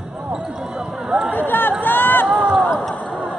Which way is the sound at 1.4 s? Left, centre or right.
Left.